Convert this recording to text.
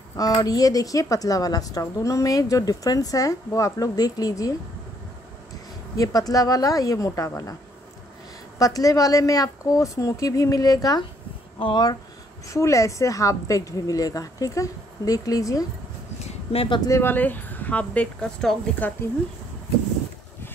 और ये देखिए पतला वाला स्टॉक। दोनों में जो डिफरेंस है वो आप लोग देख लीजिए। ये पतला वाला, ये मोटा वाला। पतले वाले में आपको स्मोकी भी मिलेगा और फुल ऐसे हाफ बेक्ड भी मिलेगा, ठीक है। देख लीजिए, मैं पतले वाले हाफ बेक्ड का स्टॉक दिखाती हूँ।